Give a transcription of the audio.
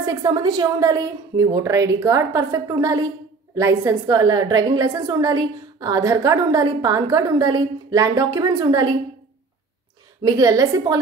సంబంధించి ఏముండాలి? మీ voter ID card perfect ఉండాలి, licence, driving licence ఉండాలి, ఆధార్ కార్డ్ ఉండాలి, పాన్ కార్డ్ ఉండాలి, ల్యాండ్ డాక్యుమెంట్స్ ఉండాలి, మీకు ఎల్ఐసి.